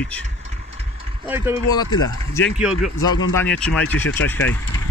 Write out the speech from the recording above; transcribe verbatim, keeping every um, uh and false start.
No i to by było na tyle. Dzięki za oglądanie, trzymajcie się, cześć, hej.